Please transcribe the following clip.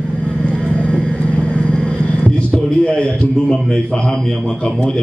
Historia ya Tunduma mnaifahamu ya mwaka mmoja.